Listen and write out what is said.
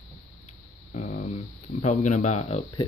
I'm probably gonna buy a pit